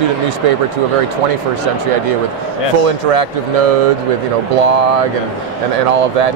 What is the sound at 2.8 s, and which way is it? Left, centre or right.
Speech, right.